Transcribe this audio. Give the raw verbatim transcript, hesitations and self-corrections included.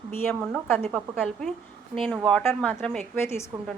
బియ్యమును కందిపప్పు కలిపి నేను వాటర్ మాత్రం ఎక్కువే తీసుకుంటున్నాను.